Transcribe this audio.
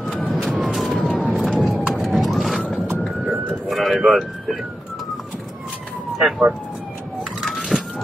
195 City. 10-4.